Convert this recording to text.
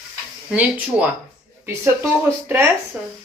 Нічого. Після того стресу.